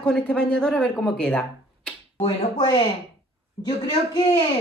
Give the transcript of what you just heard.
Con este bañador a ver cómo queda. Bueno, pues yo creo que